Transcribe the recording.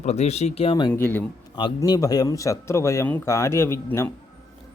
പ്രതീക്ഷിക്കാമെങ്കിലും അഗ്നിഭയം, ശത്രുഭയം, കാര്യവിഘ്നം.